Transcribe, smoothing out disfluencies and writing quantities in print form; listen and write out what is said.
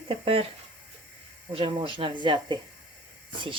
Тепер вже можна взяти ці.